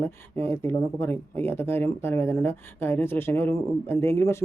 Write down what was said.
എത്തിയല്ലോ എന്നൊക്കെ പറയും. വയ്യാത്ത കാര്യം, തലവേദനയുടെ കാര്യം സൃഷ്ടിനെ ഒരു എന്തെങ്കിലും വിഷമം.